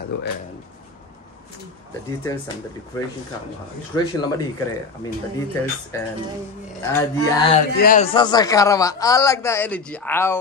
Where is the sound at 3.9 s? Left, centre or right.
Centre.